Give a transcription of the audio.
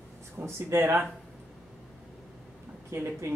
Se considerar aquele